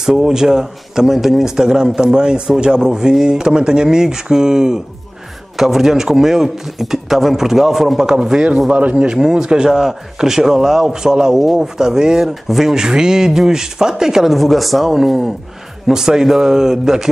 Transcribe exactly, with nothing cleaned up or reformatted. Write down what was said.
Soja, também tenho Instagram também, Soja Abrovi. Também tenho amigos que, cabo-verdianos como eu, estavam em Portugal, foram para Cabo Verde, levaram as minhas músicas, já cresceram lá, o pessoal lá ouve, está a ver, vê os vídeos, faz, tem aquela divulgação no, no seio da, daquilo.